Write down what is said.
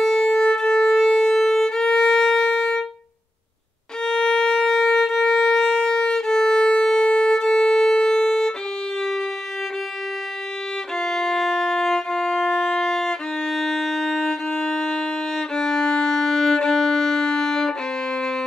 (no speech)